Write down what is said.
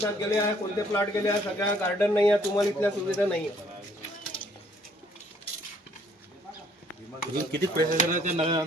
गेले आहे, कोणते प्लॉट गेले आहे, सगळ्या गार्डन नाही आहे, तुम्हाला इथल्या सुविधा नाही आहे. अजून किती प्रशासनाच्या?